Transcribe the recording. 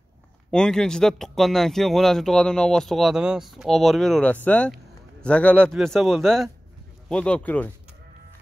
10 kun ichida tuqqandan keyin g'o'najin tug'adimi, novvos tug'adimi, olib borib beraverasiz. Zakalat bersa bo'ldi. Bo'ldi, olib kiravering.